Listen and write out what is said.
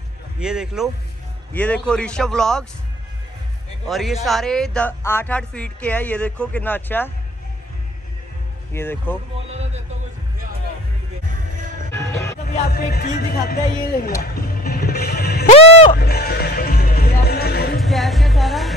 ये देख लो, ये देखो ऋषभ व्लॉग्स। और ये सारे 8-8 फीट के है। ये देखो कितना अच्छा है, ये देखो। अभी आपको एक चीज दिखाते हैं, ये देखना, ये अपना पूरी कैश है सारा।